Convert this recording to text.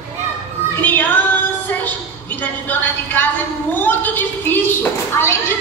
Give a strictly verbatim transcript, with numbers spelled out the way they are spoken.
Crianças, vida de dona de casa é muito difícil. Além de